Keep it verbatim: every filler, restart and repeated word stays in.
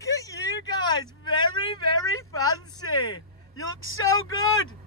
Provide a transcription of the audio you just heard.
Look at you guys, very, very fancy. You look so good.